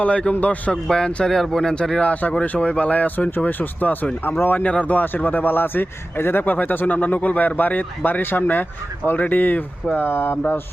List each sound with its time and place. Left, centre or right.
0.0 s speech: centre
0.9 s a man's voice: centre; by 10.3 s left